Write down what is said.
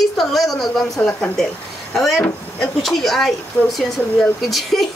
Listo, luego nos vamos a la candela. A ver, el cuchillo. Ay, producción, se olvidó el cuchillo.